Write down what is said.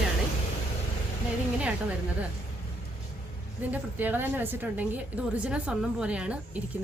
ആണ്. ഇതിങ്ങനെയാട്ടോ വരുന്നത്. ഇതിന്റെ പ്രത്യേകത എന്ന് വെച്ചിട്ടുണ്ടെങ്കിൽ ഇത് ഒറിജിനൽ സ്വർണം പോലെയാണ് ഇരിക്കുന്നത്.